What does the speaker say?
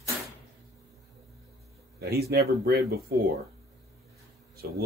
Now, he's never bred before, so